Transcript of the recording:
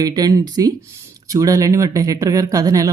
Wait and see, చూడాలండి మరి director గారు కథను ఎలా.